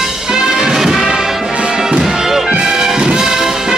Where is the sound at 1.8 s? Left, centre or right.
Centre.